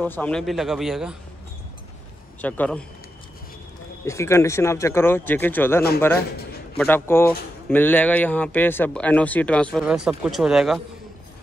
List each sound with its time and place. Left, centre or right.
0.0 s speech: centre
2.4 s speech: centre
4.0 s a man's voice: centre